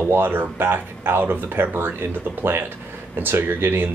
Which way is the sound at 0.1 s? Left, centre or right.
Right.